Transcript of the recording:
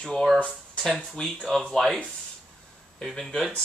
Your 10th week of life. Have you been good?